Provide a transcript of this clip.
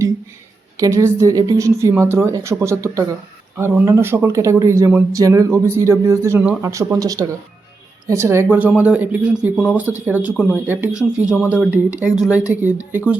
ক্যান্ডিডেটসদের application fee মাত্র 175 টাকা। আর অন্যান্য সকল ক্যাটাগরি যেমন জেনারেল, ওবিসি, ইডব্লিউএসদের জন্য 850 টাকা। এছাড়া একবার জমা দেওয়া অ্যাপ্লিকেশন ফি কোনো অবস্থাতে ফেরতযোগ্য নয়। অ্যাপ্লিকেশন ফি জমা দেওয়ার ডেট 1 জুলাই থেকে 21।